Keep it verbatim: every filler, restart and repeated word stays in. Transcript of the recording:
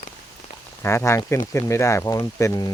หาทางขึ้นขึ้นไม่ได้ เพราะมันเป็น